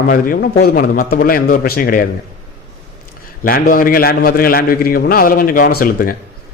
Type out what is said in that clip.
இருந்தீங்க அப்படின்னா போதுமானது. மற்றபடிலாம் எந்த ஒரு பிரச்சனையும் கிடையாதுங்க. லேண்ட் வாங்குறீங்க, லேண்ட் மாற்றுறீங்க, லேண்ட் விற்கிறீங்க அப்படின்னா அதில் கொஞ்சம் கவனம் செலுத்துங்க.